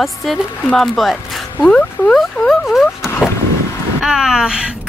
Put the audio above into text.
Busted my butt. Woo, woo, woo, woo. Ah.